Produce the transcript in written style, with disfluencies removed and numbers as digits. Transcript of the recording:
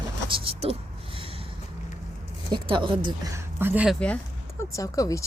Patrzcie tu. Jak to oderwie, to całkowicie.